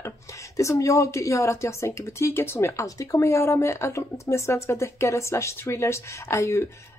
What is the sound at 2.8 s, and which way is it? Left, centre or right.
Speech, left.